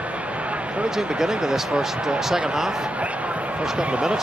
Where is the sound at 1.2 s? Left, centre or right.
Centre.